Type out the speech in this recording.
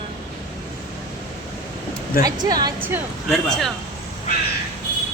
अच्छा अच्छा. धर बाळा. अच्छा.